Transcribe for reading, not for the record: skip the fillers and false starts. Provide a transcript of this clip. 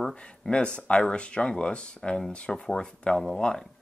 Miss Iris Junglas, and so forth down the line.